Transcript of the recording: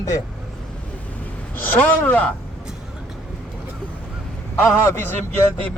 Sonra aha bizim geldiğimiz.